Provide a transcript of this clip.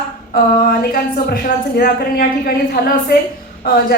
अनेकांचं प्रश्नांचं निराकरण या ठिकाणी झालं असेल.